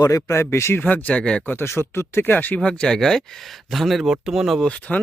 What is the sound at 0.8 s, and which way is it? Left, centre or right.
Speech, left.